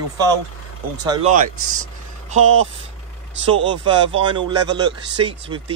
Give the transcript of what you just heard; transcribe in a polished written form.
Fold, auto lights, half sort of vinyl leather look seats with